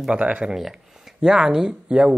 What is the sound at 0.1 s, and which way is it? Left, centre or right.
Speech, right.